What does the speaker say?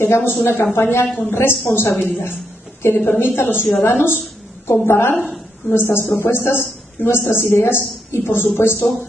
Hagamos una campaña con responsabilidad, que le permita a los ciudadanos comparar nuestras propuestas, nuestras ideas y, por supuesto,